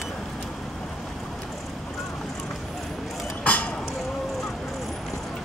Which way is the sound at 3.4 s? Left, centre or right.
Left.